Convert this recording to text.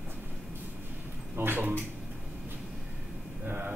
Någon som